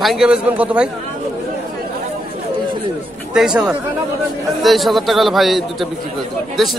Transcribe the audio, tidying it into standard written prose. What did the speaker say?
ভাঙ্গে বেচবেন কত ভাই? 23,000। 23,000 টাকা হলে ভাই এই দুটো বিক্রি করে দেবেন। দেশি।